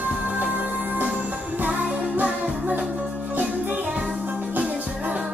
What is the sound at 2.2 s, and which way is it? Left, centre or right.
Music, right.